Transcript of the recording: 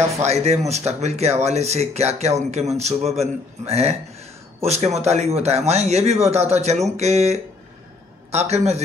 फ़ायदे मुस्तकबिल के हवाले से क्या क्या उनके मंसूबे बन हैं उसके मुतालिक बताया। मैं ये भी बताता चलूँ कि आखिर में।